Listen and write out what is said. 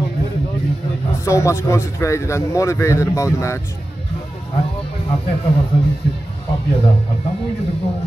So much concentrated and motivated about the match. От этого зависит победа одному или другому.